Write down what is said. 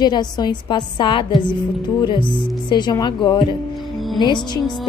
Gerações passadas e futuras sejam agora, neste instante.